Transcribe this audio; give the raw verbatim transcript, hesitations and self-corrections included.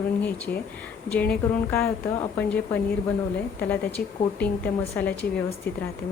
घ्यायची आहे, जेणेकरून काय होतं, आपण जे पनीर बनवलं आहे त्याला त्याची कोटिंग त्या मसाल्याची व्यवस्थित राहते.